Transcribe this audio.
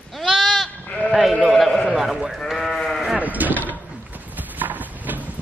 I know that was a lot of work.